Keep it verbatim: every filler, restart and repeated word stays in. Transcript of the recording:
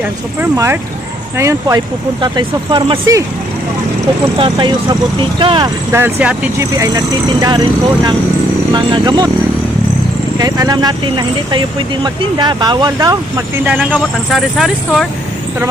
Ang supermart. Ngayon po ay pupunta tayo sa pharmacy. Pupunta tayo sa botika dahil si Ate G B ay nagtitinda rin po ng mga gamot. Kahit alam natin na hindi tayo pwedeng magtinda, bawal daw magtinda ng gamot ang sari-sari store. Pero